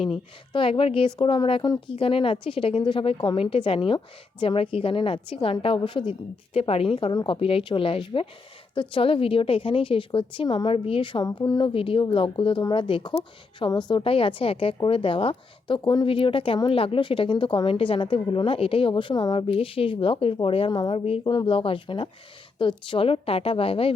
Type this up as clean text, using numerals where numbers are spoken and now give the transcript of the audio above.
তো একবার গেস করো আমরা এখন কী গানে নাচছি, সেটা কিন্তু সবাই কমেন্টে জানিও যে আমরা কী গানে নাচছি। গানটা অবশ্য দিতে পারিনি কারণ কপিরাইট চলে আসবে। তো চলো ভিডিওটা এখানেই শেষ করছি। মামার বিয়ের সম্পূর্ণ ভিডিও ব্লগগুলো তোমরা দেখো, সমস্তটাই আছে এক এক করে দেওয়া। তো কোন ভিডিওটা কেমন লাগলো সেটা কিন্তু কমেন্টে জানাতে ভুলো না। এটাই অবশ্য মামার বিয়ের শেষ ব্লগ, এরপরে আর মামার বিয়ের কোনো ব্লগ আসবে না। তো চলো tata, bye bye.